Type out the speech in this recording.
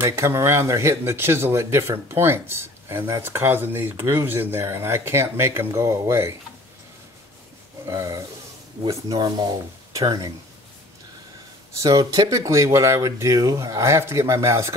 They come around, they're hitting the chisel at different points, and that's causing these grooves in there, and I can't make them go away with normal turning. So typically what I would do, I have to get my mask